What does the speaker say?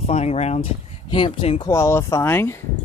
Qualifying round, Hampton qualifying.